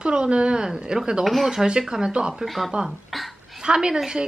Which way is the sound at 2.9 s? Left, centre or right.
Centre.